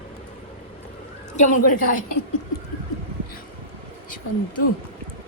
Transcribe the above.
কেমন করে খায় সন্তু।